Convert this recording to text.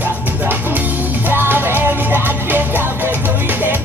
だんだん食べるだけ食べといて。